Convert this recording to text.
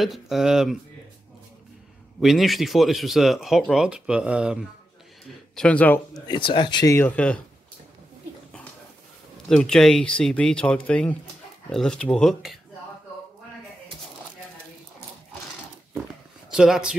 We initially thought this was a hot rod, but turns out it's actually like a little JCB type thing, a liftable hook. So that's